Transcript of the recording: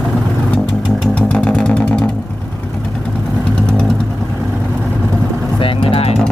แซงไม่ได้